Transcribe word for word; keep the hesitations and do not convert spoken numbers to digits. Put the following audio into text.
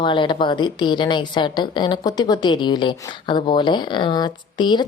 സവാളയുടെ പകുതി തീരെ നൈസായിട്ട് ഇങ്ങനെ കൊത്തി കൊത്തി അരിയൂലേ, അതുപോലെ തീരെ.